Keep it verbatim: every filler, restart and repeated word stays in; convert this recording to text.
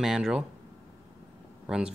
Mandrill runs.